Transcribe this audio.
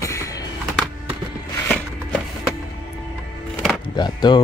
Got those.